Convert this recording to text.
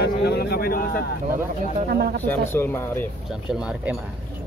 Nama lengkapnya dong, Ustaz. Nama lengkap Syamsul Ma'arif. Syamsul Ma'arif MA.